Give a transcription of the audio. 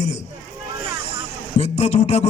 పెద్ద తూటాకు.